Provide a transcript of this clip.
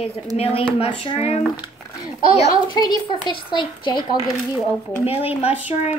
Is Millie Mushroom. Oh, yep. I'll trade you for Fish Lake Jake. I'll give you Opal. Millie Mushroom.